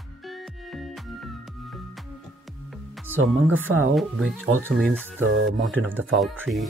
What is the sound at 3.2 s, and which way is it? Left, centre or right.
Speech, right.